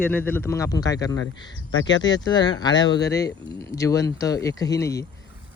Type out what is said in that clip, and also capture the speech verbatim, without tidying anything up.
नाही दिलं तर मग आपण काय करणार आहे? बाकी आता याचं आळ्या वगैरे जिवंत एकही नाही आहे.